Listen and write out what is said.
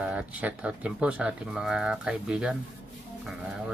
At shout out din po sa ating mga kaibigan, mga